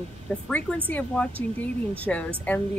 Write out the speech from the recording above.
The frequency of watching dating shows and the